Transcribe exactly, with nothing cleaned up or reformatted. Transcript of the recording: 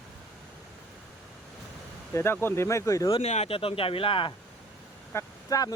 แต่ถ้าคนที่ไม่เคยเดินเนี่ยจะต้องใช้เวลา สักสาม